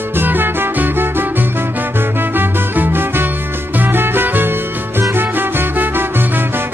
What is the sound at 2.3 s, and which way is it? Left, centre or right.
Music, right.